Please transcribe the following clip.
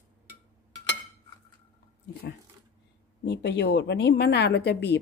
นี่ค่ะ มีประโยชน์ วันนี้มะนาวเราจะบีบ